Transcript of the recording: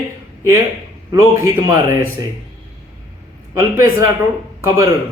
એ લોકહિતમાં રહેશે. અલ્પેશ રાઠોડ, ખબર.